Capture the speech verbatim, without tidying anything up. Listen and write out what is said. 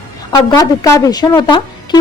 अपघात इतका भीषण होता की.